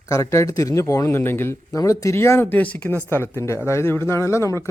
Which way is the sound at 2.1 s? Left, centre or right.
Left.